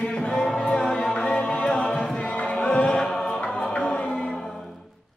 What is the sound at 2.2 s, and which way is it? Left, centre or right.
Music, left.